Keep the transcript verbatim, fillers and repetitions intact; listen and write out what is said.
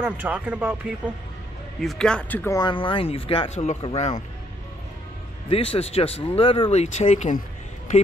What I'm talking about, people? You've got to go online. You've got to look around. This is just literally taking people.